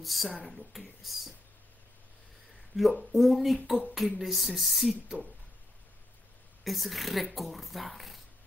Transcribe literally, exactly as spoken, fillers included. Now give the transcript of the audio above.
A lo que es. Lo único que necesito es recordar.